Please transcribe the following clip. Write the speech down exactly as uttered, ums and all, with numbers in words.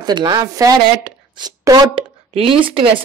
பார்த்துடலாம். Ferret, stoat, least.